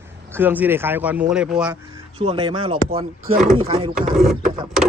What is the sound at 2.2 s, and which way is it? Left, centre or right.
Speech, centre.